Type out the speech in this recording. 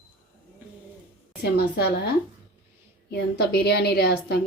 మసాలా ఇదంతా బిర్యానీలో వేస్తాం.